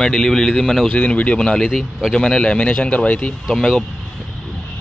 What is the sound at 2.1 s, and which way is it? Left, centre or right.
Speech, centre.